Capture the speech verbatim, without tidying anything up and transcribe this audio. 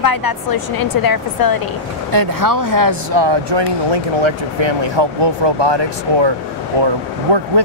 Provide that solution into their facility. And how has uh, joining the Lincoln Electric family helped Wolf Robotics or, or work with